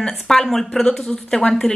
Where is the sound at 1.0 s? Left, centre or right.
Left.